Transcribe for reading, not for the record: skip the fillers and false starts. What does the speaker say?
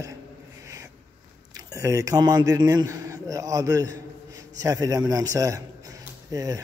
Komandirinin adı səhv eləmirəmsə.